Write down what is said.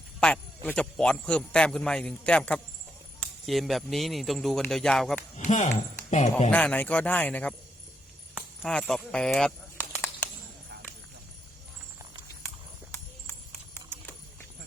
8เราจะปอนเพิ่มแต้มขึ้นมาอีกหนึ่งแต้มครับ เกมแบบนี้นี่ต้องดูกันยาวๆครับ 5-8 ออกหน้าไหนก็ได้นะครับ5-8